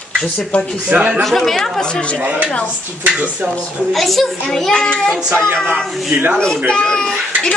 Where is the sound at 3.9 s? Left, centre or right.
Centre.